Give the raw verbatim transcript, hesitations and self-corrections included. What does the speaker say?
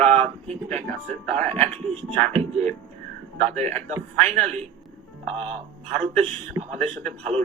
Think tank আছে, তারা at least জানে যে তাদের at the finally ভারতের আমাদের সাথে ভালো।